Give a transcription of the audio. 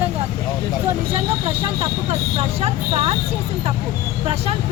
కాదు. సో నిజంగా ప్రశాంత్ తప్పు కాదు, ప్రశాంత్ ఫ్యాన్స్ చేసిన తప్పు. ప్రశాంత్.